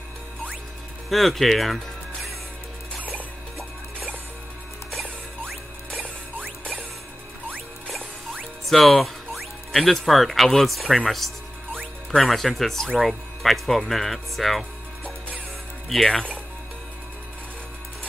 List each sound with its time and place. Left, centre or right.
1.1 s speech: centre
5.4 s music: centre
8.6 s music: centre
9.7 s speech: centre
16.0 s speech: centre